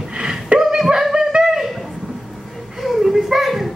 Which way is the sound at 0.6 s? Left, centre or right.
Centre.